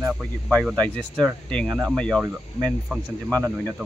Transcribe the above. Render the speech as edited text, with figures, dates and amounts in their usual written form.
ꯑꯩꯈꯣꯏꯒꯤ ꯕꯥꯏꯑꯣꯗꯥꯏꯖꯦꯁꯇꯔ ꯇꯦꯡ ꯑꯅ ꯑꯃ ꯌꯥꯎꯔꯤꯕ, ꯃꯦꯟ ꯐꯪꯁꯟꯁꯦ ꯃꯥꯅ ꯂꯣꯏꯅ ꯇꯧ꯫